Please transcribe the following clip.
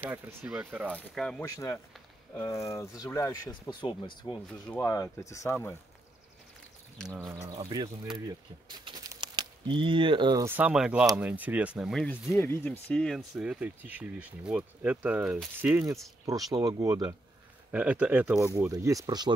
Какая красивая кора, какая мощная заживляющая способность. Вон заживают эти самые обрезанные ветки. И самое главное, интересное, мы везде видим сеянцы этой птичьей вишни. Вот это сеянец прошлого года, это этого года. Есть прошлогодний.